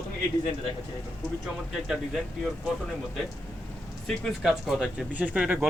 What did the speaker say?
প্রথমে এই ডিজাইনটা দেখাচ্ছি, দেখুন খুবই চমৎকার একটা ডিজাইন, পিওর কটনের মধ্যে সিকোয়েন্স কাজ করা থাকছে। বিশেষ করে এটা।